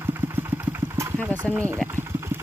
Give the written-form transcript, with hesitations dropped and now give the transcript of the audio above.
เฮาก็ส่ำนี้แหละ